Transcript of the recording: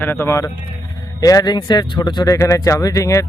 এখানে তোমার ইয়াররিংসের ছোট ছোট এখানে চাবি রিংয়ের।